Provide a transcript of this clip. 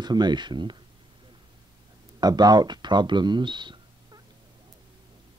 Information about problems.